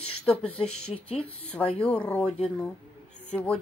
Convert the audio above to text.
Чтобы защитить свою родину. Сегодня.